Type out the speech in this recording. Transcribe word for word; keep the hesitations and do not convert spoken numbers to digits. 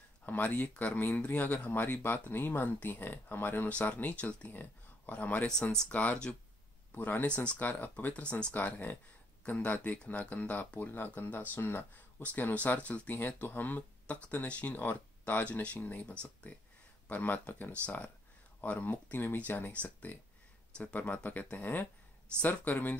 हमारी ये कर्मेंद्रियां अगर हमारी बात नहीं मानती हैं, हमारे अनुसार नहीं चलती हैं, और हमारे संस्कार जो पुराने संस्कार अपवित्र संस्कार हैं, गंदा देखना, गंदा बोलना, गंदा सुनना, उसके अनुसार चलती हैं, तो हम तख्त नशीन और ताज नशीन नहीं बन सकते परमात्मा के अनुसार, और मुक्ति में भी जा नहीं सकते। तो परमात्मा कहते हैं सर्व कर्मेंद्रियों।